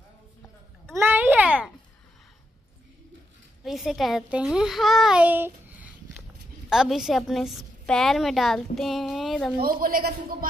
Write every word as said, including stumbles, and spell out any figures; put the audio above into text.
नहीं है। इसे कहते हैं हाय। अब इसे अपने पैर में डालते हैं। वो बोलेगा तुमको।